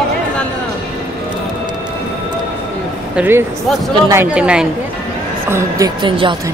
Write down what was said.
Risk 99 और देखते हैं जाते हैं।